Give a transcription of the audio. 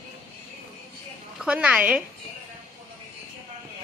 คนไหน